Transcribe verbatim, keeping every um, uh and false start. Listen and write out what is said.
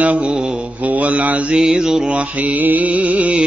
هو العزيز الرحيم.